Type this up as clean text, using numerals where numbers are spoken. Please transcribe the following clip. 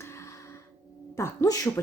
Так, ну що,